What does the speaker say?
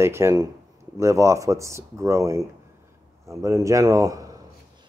They can live off what's growing. But in general,